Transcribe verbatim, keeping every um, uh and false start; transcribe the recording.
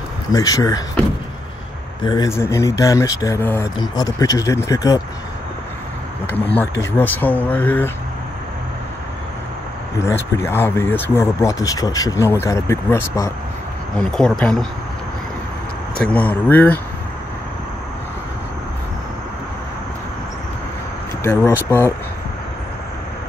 Make sure there isn't any damage that uh, the other pictures didn't pick up. Like I'm gonna mark this rust hole right here. You know, that's pretty obvious. Whoever brought this truck should know it got a big rust spot on the quarter panel. Take one on the rear. Get that rust spot.